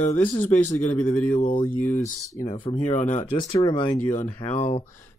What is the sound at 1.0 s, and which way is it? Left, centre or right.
Speech, centre.